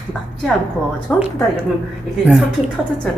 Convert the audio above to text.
막지 않고 전부 다 이러면 이렇게 소충 터졌잖아요.